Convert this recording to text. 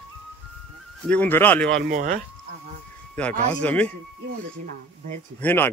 ये उंदरा ले वाल मो है। या घास जमी। ये उंदर छी ना भैर छी। है ना।